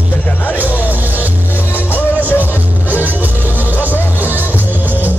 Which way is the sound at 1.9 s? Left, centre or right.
Left.